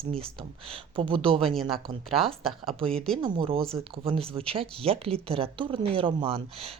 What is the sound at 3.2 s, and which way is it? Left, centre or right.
Speech, centre.